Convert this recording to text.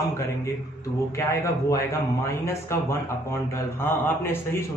करेंगे तो वो क्या आएगा, वो आएगा माइनस का 1/12। हाँ, आपने सही सुना।